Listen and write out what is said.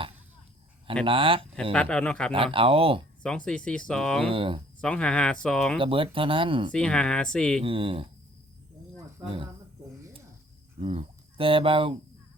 หันนะ ให้ตัดเอาเนาะครับ ตัด เนาะ เอา 2442 เออ 2552 กระเบิดเท่านั้น 4554 เออ เออ แต่บาง